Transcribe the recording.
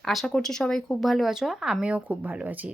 আশা করছি সবাই খুব ভালো আছো, আমিও খুব ভালো আছি।